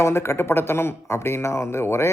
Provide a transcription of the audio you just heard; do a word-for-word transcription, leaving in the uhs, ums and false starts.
வந்து கட்டுப்படுத்தணும் அப்படின்னா வந்து ஒரே.